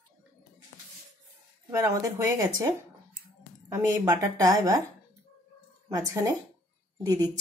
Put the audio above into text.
এবার আমাদের হয়ে গেছে। আমি এই বাটারটা এবার মাঝখানে দিয়ে দিচ্ছি।